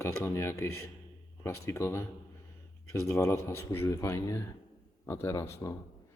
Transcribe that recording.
Decathlonie jakieś plastikowe. Przez 2 lata służyły fajnie, a teraz no.